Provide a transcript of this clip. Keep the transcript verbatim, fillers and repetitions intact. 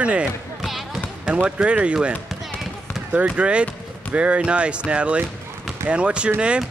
Your name? Natalie. And what grade are you in? Third. Third grade? Very nice, Natalie. And what's your name?